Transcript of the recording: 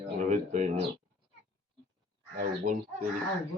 Rohit Pernem. આવું બોલ.